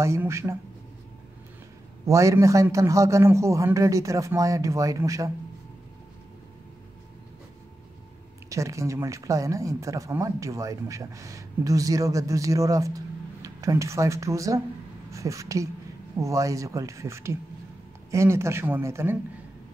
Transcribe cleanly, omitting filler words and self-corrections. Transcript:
Y موشنه. Y ره می‌خوایم تنها کنم، خو 100 ای طرف مایه divide موشه، چرا که اینجا multiply نه، این طرف آمد divide موشه. دو zero گه دو zero رفت، 25 twos are 50، y is equal to 50. اینی تر شما می‌تونین.